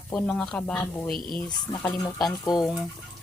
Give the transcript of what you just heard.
Mga kababoy is nakalimutan kong